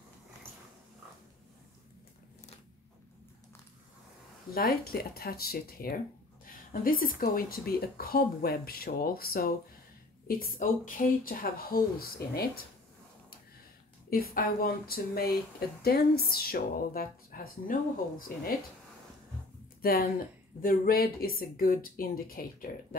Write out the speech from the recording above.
Lightly attach it here. And this is going to be a cobweb shawl, so it's okay to have holes in it. If I want to make a dense shawl that has no holes in it, then the red is a good indicator.